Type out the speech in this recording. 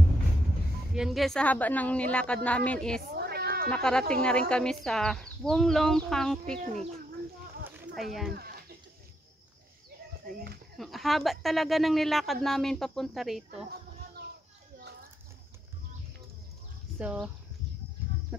Yan guys, sa haba ng nilakad namin is nakarating na rin kami sa Wong Long Hang Picnic. Ayan. Ayan. Ang haba talaga ng nilakad namin papunta rito. So,